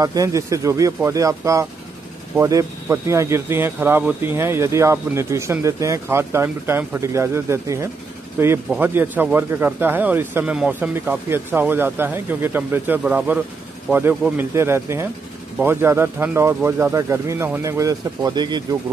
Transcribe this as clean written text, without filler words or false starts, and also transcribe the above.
आते हैं, जिससे जो भी पौधे आपका पौधे पत्तियां गिरती हैं, ख़राब होती हैं, यदि आप न्यूट्रिशन देते हैं, खाद time to time fertiliser देते हैं तो ये बहुत ही अच्छा वर्क करता है। और इस समय मौसम भी काफ़ी अच्छा हो जाता है क्योंकि टेम्परेचर बराबर पौधे को मिलते रहते हैं। बहुत ज़्यादा ठंड और बहुत ज़्यादा गर्मी न होने की वजह से पौधे की जो